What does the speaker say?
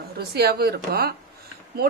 ருசியாகவும் இருக்கும்.